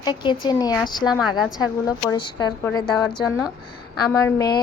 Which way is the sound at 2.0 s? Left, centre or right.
Centre.